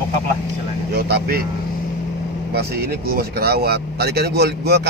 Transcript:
Bokap lah istilahnya. Yo tapi masih ini gua masih kerawat. Tadi kan gua.